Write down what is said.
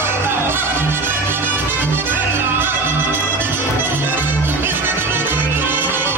(no speech)